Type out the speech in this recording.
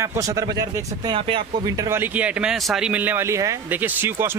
आपको सदर बाजार देख सकते हैं, यहाँ पे आपको विंटर वाली की आइटमें सारी मिलने वाली है। देखिए शिव।